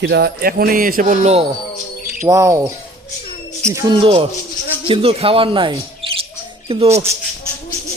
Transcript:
এটা এখনই এসে বললো, ওয়াও কি সুন্দর, কিন্তু খাবার নাই কিন্তু।